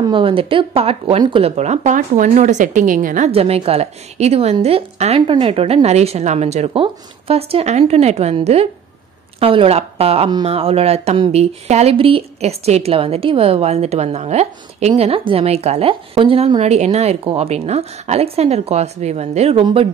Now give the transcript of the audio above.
நம்ம வந்துட்டு பார்ட் 1க்குள்ளே போகலாம். பார்ட் 1ஓட செட்டிங் எங்கன்னா ஜமைக்கால. இது வந்து ஆண்டோனேட்டோட நரேஷனில் அமைஞ்சிருக்கும். ஃபர்ஸ்ட் ஆண்டோனேட் வந்து அவளோட அப்பா அம்மா அவளோட தம்பி கேலிப்ரி எஸ்டேட்டில் வந்துட்டு இவ வாழ்ந்துட்டு வந்தாங்க. எங்கன்னா ஜமைக்கால. கொஞ்ச நாள் முன்னாடி என்ன ஆயிருக்கும் அப்படின்னா அலெக்சாண்டர் காஸ்வே வந்து ரொம்ப